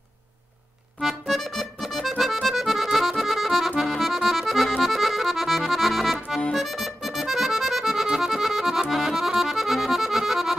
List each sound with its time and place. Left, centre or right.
1.0 s accordion: centre